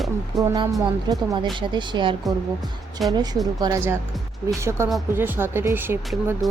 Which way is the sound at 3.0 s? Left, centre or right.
Centre.